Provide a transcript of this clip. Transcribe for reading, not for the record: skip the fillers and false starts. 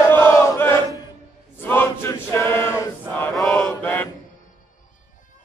Złączył się z narodem.